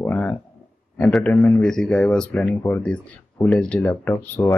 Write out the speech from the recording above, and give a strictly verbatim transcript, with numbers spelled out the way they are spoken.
uh, entertainment basic I was planning for this full H D laptop. So.